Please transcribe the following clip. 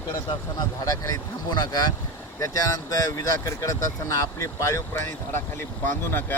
कडत असताना झाडाखाली थांबू नका. त्याच्यानंतर विजा कडकडत असताना आपले पाळीव प्राणी झाडाखाली बांधू नका.